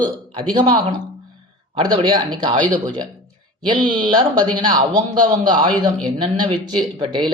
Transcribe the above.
அதிகமாகணும். அடுத்தபடியாக அன்னைக்கு ஆயுத பூஜை. எல்லாரும் பார்த்தீங்கன்னா அவங்கவங்க ஆயுதம் என்னென்ன வச்சு, இப்போ.